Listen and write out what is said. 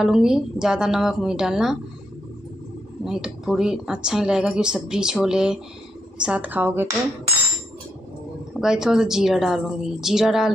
डालूँगी, ज़्यादा नमक नहीं डालना, नहीं तो पूरी अच्छा नहीं लगेगा कि सब्जी छोले साथ खाओगे तो। गाइस थोड़ा सा जीरा डालूँगी, जीरा डाल।